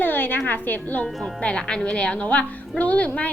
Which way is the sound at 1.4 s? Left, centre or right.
Centre.